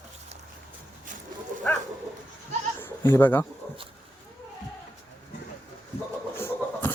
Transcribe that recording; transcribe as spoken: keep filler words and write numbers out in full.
हे बघा.